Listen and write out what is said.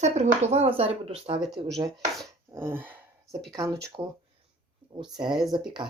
Все приготувала, зараз буду ставити вже запіканочку у це запікати.